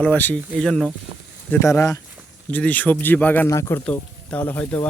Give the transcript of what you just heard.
ভালোবাসি এই জন্য যে তারা যদি সবজি বাগান না করতো তাহলে হয়তো।